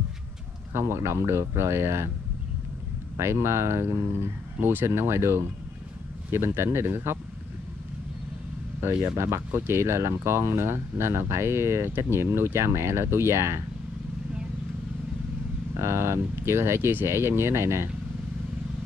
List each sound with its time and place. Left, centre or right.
0.7 s speech: right
3.2 s speech: right
9.5 s speech: right
15.8 s speech: right